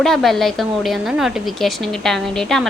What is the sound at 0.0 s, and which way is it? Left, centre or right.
A woman's voice, centre.